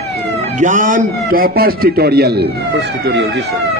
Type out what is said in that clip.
Gyan toppers tutorial. Tutorial ji sir.